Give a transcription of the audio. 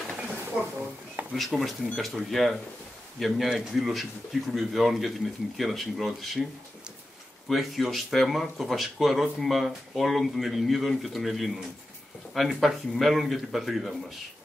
Βρίσκομαι στην Καστοριά για μια εκδήλωση του κύκλου ιδεών για την εθνική ανασυγκρότηση, που έχει ως θέμα το βασικό ερώτημα όλων των Ελληνίδων και των Ελλήνων. Αν υπάρχει μέλλον για την πατρίδα μας.